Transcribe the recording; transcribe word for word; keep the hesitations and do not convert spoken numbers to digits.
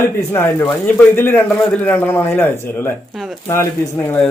നാല് പീസിന് ആയിരം രൂപ. ഇനിയിപ്പോ ഇതിൽ രണ്ടെണ്ണം, ഇതിൽ രണ്ടെണ്ണം ആണെങ്കിലും അയച്ചു തരും, അല്ലേ? അതെ. നാല് പീസ് നിങ്ങൾ.